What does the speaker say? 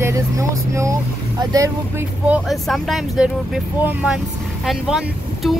There is no snow. There would be sometimes there would be 4 months and 1-2